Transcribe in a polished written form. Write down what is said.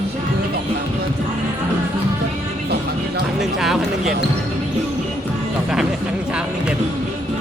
คือสองครั้งก็ สองครั้งกิน ครั้งหนึ่งเช้าครั้งหนึ่งเย็น สองครั้งเนี่ยครั้งหนึ่งเช้าครั้งหนึ่งเย็น